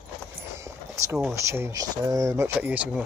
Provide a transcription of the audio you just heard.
That school has changed so much. That used to be